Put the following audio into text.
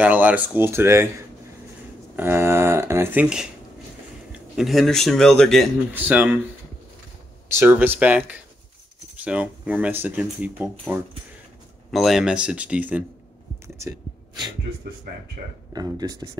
Got a lot of school today. And I think in Hendersonville they're getting some service back. So we're messaging people, or Malaya messaged Ethan. That's it. Just a Snapchat. Oh, just a